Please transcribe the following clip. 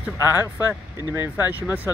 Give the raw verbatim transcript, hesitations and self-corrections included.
تبقى عارفه ان ما ينفعش مثلا.